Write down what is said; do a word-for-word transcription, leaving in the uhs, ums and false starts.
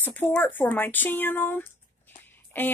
Support for my channel.